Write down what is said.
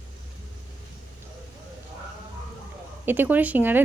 এতে করে সিঙ্গারার